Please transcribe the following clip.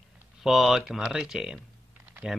فوق مرتين. يعني.